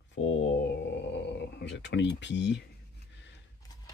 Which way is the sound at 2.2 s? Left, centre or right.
Left.